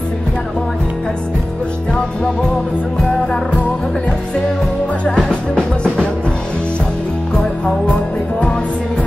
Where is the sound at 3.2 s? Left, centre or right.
Left.